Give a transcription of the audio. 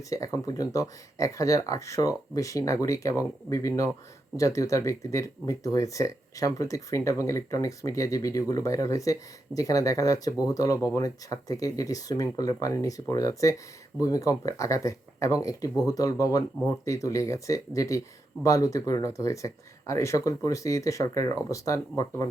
এখন পর্যন্ত ১,৮০০ বেশি নাগরিক এবং বিভিন্ন জাতীয়তার ব্যক্তিদের মৃত্যু হয়েছে। সাম্প্রতিক প্রিন্ট এবং ইলেকট্রনিক্স মিডিয়া যে ভিডিওগুলো ভাইরাল হয়েছে, যেখানে দেখা যাচ্ছে বহুতল ভবনের ছাদ থেকে যেটি সুইমিং পুলের পানির নিচে পড়ে যাচ্ছে ভূমিকম্পের আঘাতে এবং একটি বহুতল ভবন মুহূর্তেই তলিয়ে গেছে, যেটি বালুতে পরিণত হয়েছে। আর এই সকল পরিস্থিতিতে সরকারের অবস্থান বর্তমান।